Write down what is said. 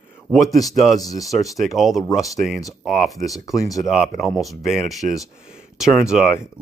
What this does is it starts to take all the rust stains off this. It cleans it up. It almost vanishes, turns a